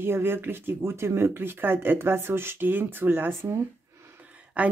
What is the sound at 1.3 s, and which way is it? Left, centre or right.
Speech, right.